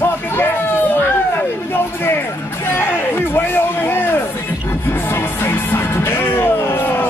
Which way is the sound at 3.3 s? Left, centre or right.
Left.